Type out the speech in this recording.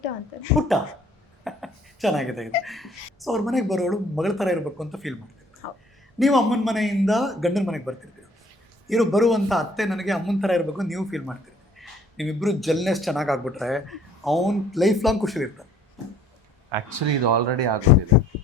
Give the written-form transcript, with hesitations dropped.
ಅಂತ. ಪುಟ್ಟ, ಚೆನ್ನಾಗಿದೆ ಇದು. ಸೊ ಅವ್ರ ಮನೆಗೆ ಬರೋಳು ಮಗಳ ಥರ ಇರಬೇಕು ಅಂತ ಫೀಲ್ ಮಾಡ್ತಿರ್ತಾರೆ. ನೀವು ಅಮ್ಮನ ಮನೆಯಿಂದ ಗಂಡನ ಮನೆಗೆ ಬರ್ತಿರ್ತೀರ. ಇರೋ ಬರುವಂಥ ಅತ್ತೆ ನನಗೆ ಅಮ್ಮನ ಥರ ಇರಬೇಕು ನೀವು ಫೀಲ್ ಮಾಡ್ತಿರ್ತೀರಿ. ನಿಮ್ಮಿಬ್ಬರು ಜೆಲ್ನೆಸ್ ಚೆನ್ನಾಗಿ ಆಗ್ಬಿಟ್ರೆ ಅವ್ನ ಲೈಫ್ ಲಾಂಗ್ ಖುಷಿ ಇರ್ತಾರೆ. ಆ್ಯಕ್ಚುಲಿ ಇದು ಆಲ್ರೆಡಿ ಆಗೋದಿಲ್ಲ.